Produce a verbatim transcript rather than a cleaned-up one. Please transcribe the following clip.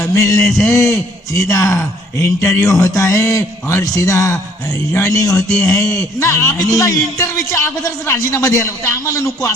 मिलने से सीधा इंटरव्यू होता है और सीधा ज्वाइनिंग होती है. ना, आम्ही तुला इंटरव्ह्यूच्या अगोदरच राजीनामा द्यायला होता, आम्हाला नको.